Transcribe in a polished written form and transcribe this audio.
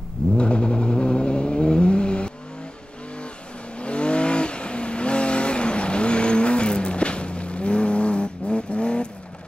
(no speech)